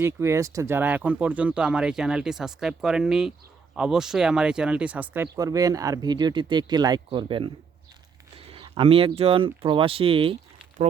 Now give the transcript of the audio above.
Request, যারা এখন পর্যন্ত আমার এই চ্যানেলটি সাবস্ক্রাইব করেননি, অবশ্যই আমার এই চ্যানেলটি সাবস্ক্রাইব করবেন আর ভিডিওটিতে একটি লাইক করবেন। আমি একজন প্রবাসী।